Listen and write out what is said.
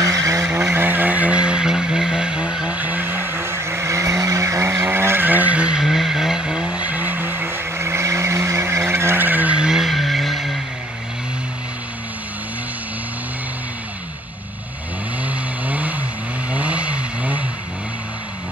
(no speech)